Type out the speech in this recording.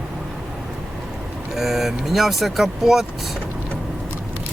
Мінявся капот.